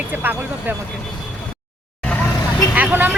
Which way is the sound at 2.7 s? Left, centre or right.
Right.